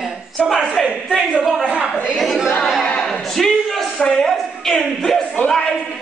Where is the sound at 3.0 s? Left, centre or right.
Centre.